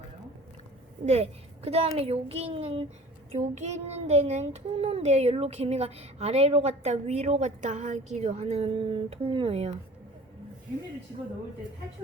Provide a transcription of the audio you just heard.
네, 그 다음에 여기 있는 데는 통로인데요. 여기로 개미가 아래로 갔다 위로 갔다 하기도 하는 통로예요. 개미를 집어 넣을 때 탈출.